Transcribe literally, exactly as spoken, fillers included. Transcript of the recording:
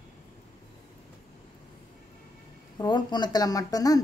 Role பூனத்தில் மட்டும்தான்.